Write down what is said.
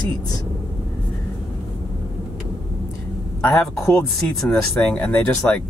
Seats. I have cooled seats in this thing and they just like